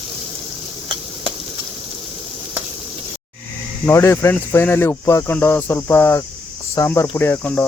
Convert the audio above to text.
ನೋಡಿ friends, finally ಉಪ್ಪು ಹಾಕೊಂಡು ಸ್ವಲ್ಪ ಸಾಂಬಾರು ಪುಡಿ ಹಾಕೊಂಡು.